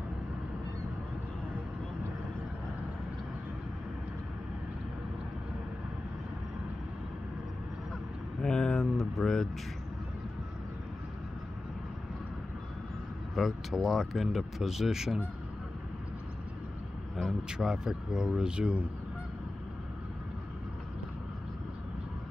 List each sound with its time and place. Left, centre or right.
8.4 s vehicle: centre
13.3 s speech: centre
17.5 s speech: centre